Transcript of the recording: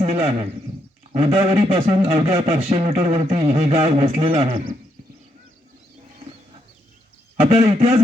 आहे. गोदावरीपासून अवघ्या 500 मीटरवरती हे गाव वसलेलं आहे. आपल्याला इतिहास.